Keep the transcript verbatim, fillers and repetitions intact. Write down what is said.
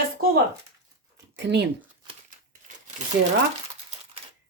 Обов'язково кмін, зіра.